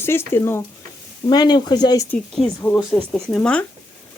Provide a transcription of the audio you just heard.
Голосисті, но в мене в хазяйстві кіз голосистих нема.